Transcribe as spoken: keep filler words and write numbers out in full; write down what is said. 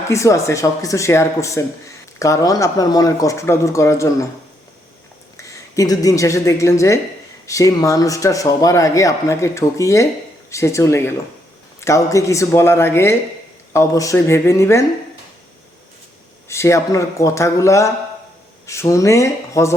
কিছু আছে সব কিছু শেয়ার করছেন, কারণ আপনার মনের কষ্টটা দূর করার জন্য। কিন্তু দিন শেষে দেখলেন যে সেই মানুষটা সবার আগে আপনাকে ঠকিয়ে সে চলে গেল। কাউকে কিছু বলার আগে অবশ্যই ভেবে নেবেন সে আপনার কথাগুলা শুনে হজম।